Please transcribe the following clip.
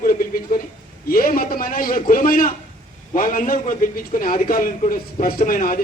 కూడా పిలిపించుకొని ఏ మతమైనా ఏ కులమైనా వాళ్ళందరూ కూడా పిలిపించుకొని అధికారులను కూడా స్పష్టమైన ఆదేశాలు.